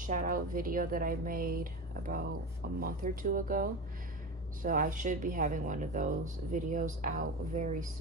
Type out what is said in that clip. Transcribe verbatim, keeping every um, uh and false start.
Shout out video that I made about a month or two ago. So I should be having one of those videos out very soon.